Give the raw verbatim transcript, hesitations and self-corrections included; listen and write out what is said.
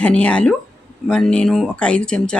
ధనియాలు నేను ఒక ఐదు చెంచాలు.